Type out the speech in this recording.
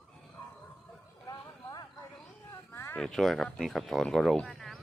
ช่วยครับนี่ครับถอนก็เรา